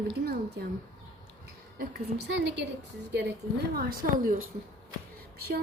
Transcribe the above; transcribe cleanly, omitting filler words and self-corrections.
Bir gün alacağım. Ya kızım, sen de gereksiz gerekli ne varsa alıyorsun. Bir şey.